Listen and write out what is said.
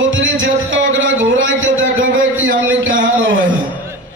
उतरी क्षेत्र ओकरा घुरा के देखबे कि हमने कहाँ रहे हैं।